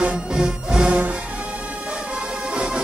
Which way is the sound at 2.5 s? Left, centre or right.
Centre.